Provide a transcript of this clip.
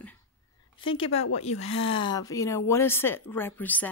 Think about what you have. You know, what does it represent?